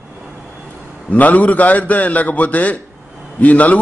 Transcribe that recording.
నలుగురికి ఆయుర్దాయం లేకపోతే ఈ నలుగురు.